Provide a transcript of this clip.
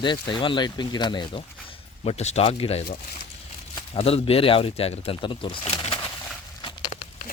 ಇದೇ Taiwan light pink ಗಿಡನೇ ಇದು, but stock ಗಿಡ ಇದು. ಅದರದ್ದು ಬೇರೆ ಯಾವ ರೀತಿ ಆಗಿರುತ್ತೆ ಅಂತಲೂ ತೋರಿಸ್ತೀನಿ ನಾನು.